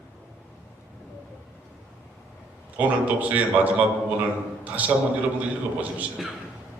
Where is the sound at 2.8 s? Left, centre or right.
Right.